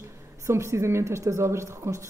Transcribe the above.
são precisamente estas obras de reconstrução.